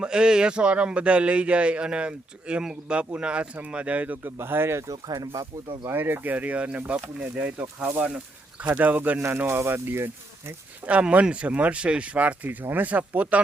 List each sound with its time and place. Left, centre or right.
0.0 s a man's voice: centre; by 4.3 s right
4.4 s speech: right
5.9 s a man's voice: right
9.6 s speech: right
10.8 s a man's voice: right